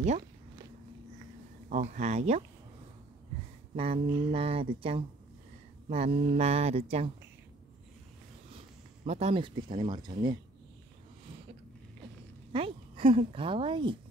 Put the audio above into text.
よ。おはよう。まんまるちゃん。まんまるちゃん。また雨降ってきたね、まるちゃんね。はい。かわいい。